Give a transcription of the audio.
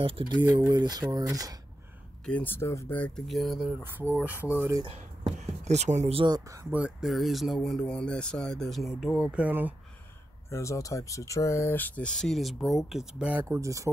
Have to deal with as far as getting stuff back together. The floor's flooded. This window's up, but there is no window on that side. There's no door panel. There's all types of trash. This seat is broke. It's backwards. It's